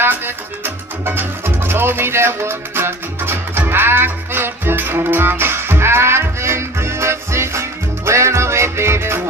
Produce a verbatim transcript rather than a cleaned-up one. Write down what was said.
Doctor too told me there was nothing I could do, Mama. I've been blue since you went away, baby.